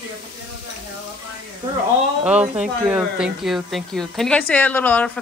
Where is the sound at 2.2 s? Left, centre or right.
Centre.